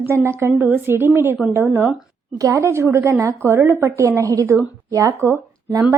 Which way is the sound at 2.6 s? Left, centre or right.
Right.